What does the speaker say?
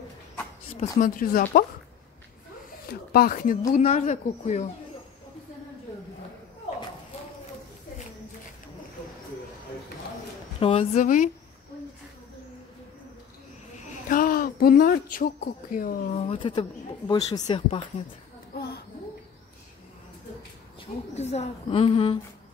Сейчас посмотрю запах. Пахнет. Bunlar da kokuyor. Розовый. А, bunlar çok kokuyor. Вот это больше всех пахнет. Çok güzel. Угу.